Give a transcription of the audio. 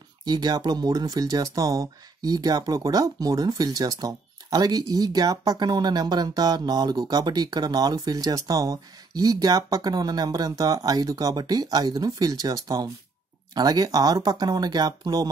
ఈ గ్యాప్లో 3ని ఫిల్ చేస్తాం. ఈ గ్యాప్లో కూడా 3ని ఫిల్ చేస్తాం. అలాగే ఈ గ్యాప్ పక్కన ఉన్న నెంబర్ ఎంత? 4 కాబట్టి ఇక్కడ 4 ఫిల్ చేస్తాం. ఈ గ్యాప్ పక్కన ఉన్న నెంబర్ ఎంత? 5 కాబట్టి 5ను ఫిల్ చేస్తాం. అలాగే 6 పక్కన ఉన్న గ్యాప్లో